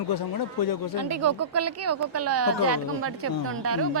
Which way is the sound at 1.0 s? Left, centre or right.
Right.